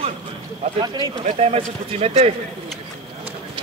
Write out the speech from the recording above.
Atât. Mete, mai sus puțin, mete!